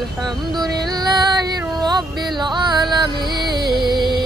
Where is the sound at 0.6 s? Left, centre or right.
Centre.